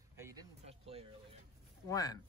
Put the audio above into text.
Hey, you didn't press play earlier. When?